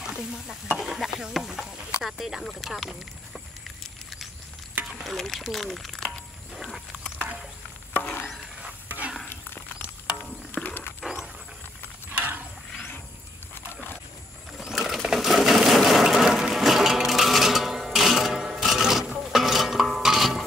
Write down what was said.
ទេមកដាក់ដាក់ហើយមិនចាសាតេដាក់មកកញ្ចប់ហ្មងអានឹងឈ្ងុយ។